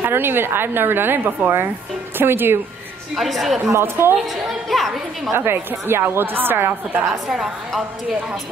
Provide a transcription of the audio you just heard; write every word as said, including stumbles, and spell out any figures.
I don't even, I've never done it before. Can we do I'll just do the multiple? Yeah, we can do multiple. Okay, yeah, we'll just start off with that. I'll start off, I'll do a.